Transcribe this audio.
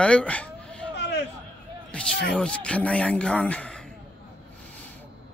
Lichfield, can they hang on?